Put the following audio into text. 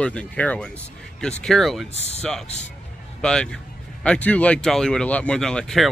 Than Carowinds, because Carowinds sucks. But I do like Dollywood a lot more than I like Carowinds.